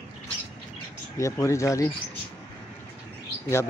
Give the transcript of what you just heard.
ये पूरी जाली। या।